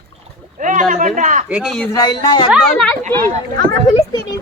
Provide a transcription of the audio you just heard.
এ কি ইসরায়েল না একদম? আমরা ফিলিস্তিনি।